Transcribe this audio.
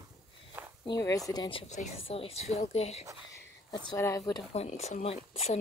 New residential places always feel good. That's what I would have wanted someone.